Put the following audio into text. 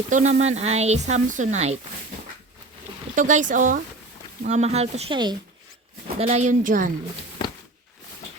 Ito naman ay Samsonite. Ito guys, oh. Mga mahal to siya eh. Dala yun dyan.